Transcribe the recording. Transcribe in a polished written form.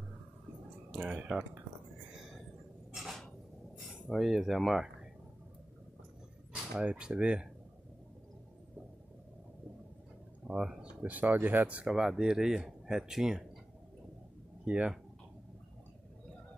Aí, já. Aí, Zé Marco. Aí pra você ver. Ó, pessoal de reta escavadeira aí, retinha. Aqui, ó.